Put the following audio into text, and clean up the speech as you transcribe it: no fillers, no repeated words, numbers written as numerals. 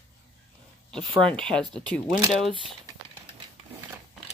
The front has the two windows.